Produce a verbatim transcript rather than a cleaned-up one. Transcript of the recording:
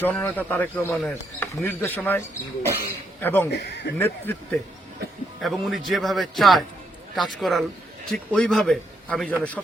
জননেতা তারেক রহমানের নির্দেশনায় এবং নেতৃত্বে এবং উনি যেভাবে চায় কাজ করার, ঠিক ওইভাবে আমি যেন সব।